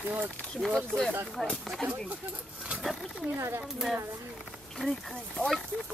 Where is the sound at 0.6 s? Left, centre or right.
Centre.